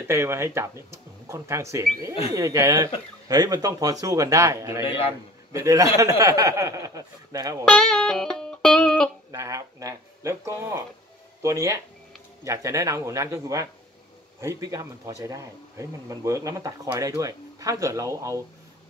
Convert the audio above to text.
เต้มาให้จับนี่ค่อนข้างเสี่ยงเอ๊ะยังไงนะเฮ้ยมันต้องพอสู้กันได้อะไรเงี้ย เดี๋ยวได้ลั่น เดี๋ยวได้ลั่น นะครับผม นะครับนะแล้วก็ตัวนี้ อยากจะแนะนำของนั้นก็คือว่า เฮ้ยปิกอัพมันพอใช้ได้เฮ้ยมัน work แล้วมันตัดคอยได้ด้วย ถ้าเกิดเราเอา